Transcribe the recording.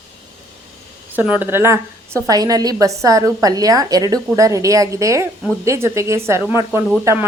So ನೋಡಿದ್ರಲ್ಲ, so finally ಬಸ್ಸಾರು ಪಲ್ಯ ಎರಡೂ ಕೂಡ ರೆಡಿಯಾಗಿದೆ. ಮುದ್ದೆ ಜೊತೆಗೆ ಸರ್ವ್ ಮಾಡ್ಕೊಂಡು ಊಟ.